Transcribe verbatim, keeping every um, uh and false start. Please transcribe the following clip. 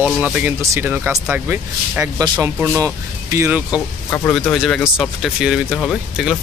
অলনাতে কিন্তু সিটানোর কাজ থাকবে, একবার সম্পূর্ণ পিওর কাপড়ের ভিতরে হয়ে যাবে, একদম সফট পিওরের ভিতরে হবে। তো এগুলো।